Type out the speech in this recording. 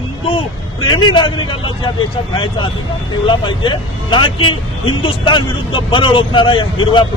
हिंदू प्रेमी नागरिकांना या देशात राहायचा अधिकार ठेवला पाहिजे, ना की हिंदुस्थान विरुद्ध बरळ ओकणारा या हिरव्या.